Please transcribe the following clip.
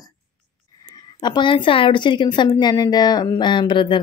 അപ്പോൾ അങ്ങനെ ചായ കുടിച്ചിരിക്കുന്ന സമയത്ത് ഞാൻ എന്റെ ബ്രദർ.